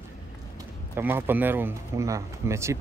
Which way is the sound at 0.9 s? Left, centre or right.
Centre.